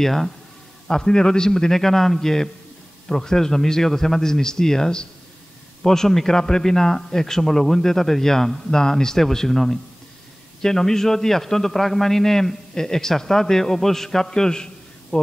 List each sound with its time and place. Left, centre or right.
0.0 s a man's voice: centre